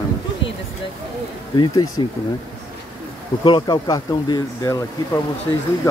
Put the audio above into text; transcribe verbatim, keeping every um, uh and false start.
Muito lindo esse daqui. trinta e cinco, né? Vou colocar o cartão de, dela aqui para vocês ligarem.